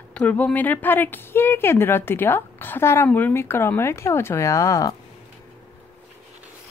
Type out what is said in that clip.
돌봄이를 팔을 길게 늘어뜨려 커다란 물미끄럼을 태워줘요.